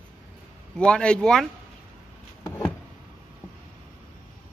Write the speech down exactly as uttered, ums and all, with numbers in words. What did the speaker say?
one eight one.